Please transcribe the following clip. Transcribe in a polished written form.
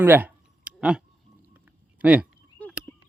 เลย ฮะ นี่